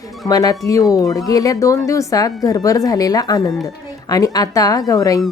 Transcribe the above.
मनातली ओढ, गेल्या 2 दिवसात घरभर झालेला आनंद आणि आता गौराई.